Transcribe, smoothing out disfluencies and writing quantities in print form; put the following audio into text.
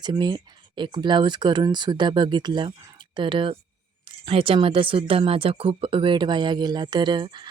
मी एक ब्लाऊज करूनसुद्धा बघितला, तर ह्याच्यामध्ये सुद्धा माझा खूप वेळ वाया गेला. तर.